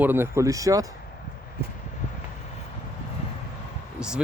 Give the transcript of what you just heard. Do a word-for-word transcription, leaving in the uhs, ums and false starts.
Горних коліщат.